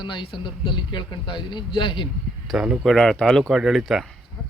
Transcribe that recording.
ಈ ಸಂದರ್ಭದಲ್ಲಿ ಕೇಳ್ಕೊಳ್ತಾ ಇದ್ದೀನಿ. ಜೈ ಹಿಂದ್. ತಾಲೂಕು ಆಡಳಿತ.